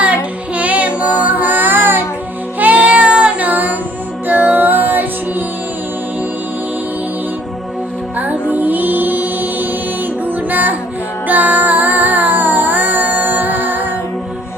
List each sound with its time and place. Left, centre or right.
0.0 s music: right
2.6 s child singing: right
4.3 s music: right
8.2 s music: right